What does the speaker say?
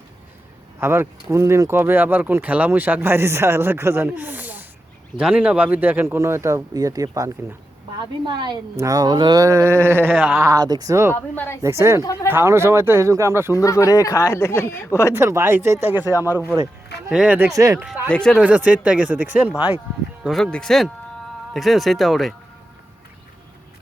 আবার কোন দিন কবে আবার কোন খেলামুই শাক বাইরে যায় আল্লাহ জানি, জানি না। ভাবি দেখেন কোনো এটা ইয়ে টিয়ে পান কিনা। ভাবি মারায়েন। না হলো দেখছো, ভাবি মারাইছে। দেখছেন খাওয়ানোর সময় তো সেজন্য আমরা সুন্দর করে খাই। দেখেন ওই তোর ভাই চাইতে গেছে আমার উপরে। হ্যাঁ দেখছেন, দেখছেন ওই যে চেতে গেছে, দেখছেন ভাই দর্শক দেখছেন, দেখছেন সেইটা ওড়ে।